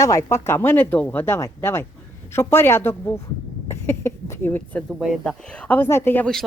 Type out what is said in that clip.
Давай, пока, ми недовго, давай, давай. Щоб порядок був. Дивиться, думає, да. А ви знаєте, я вийшла.